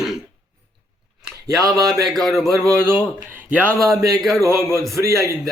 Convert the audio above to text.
ಯಾವಾಗ ಬೇಕಾದ್ರೂ ಬರ್ಬೋದು, ಯಾವಾಗ ಬೇಕಾದ್ರೂ ಹೋಗ್ಬೋದು, ಫ್ರೀಯಾಗಿದ್ದ.